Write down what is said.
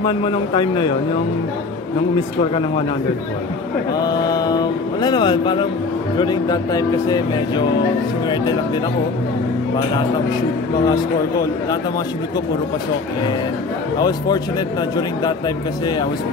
Man mo nung time na yon, yung nung umiscore ka ng 104? Wala naman, parang during that time kasi medyo sinuwerte lang din ako. Parang lahat ng shoot, mga score ko, lahat ng mga shoot ko puro pasok. And I was fortunate na during that time kasi I was